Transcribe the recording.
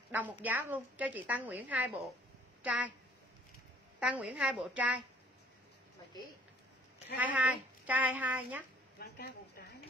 Đồng một giá luôn cho chị Tăng Nguyễn hai bộ trai. Tăng Nguyễn hai bộ trai. 22, trai 22 nhá.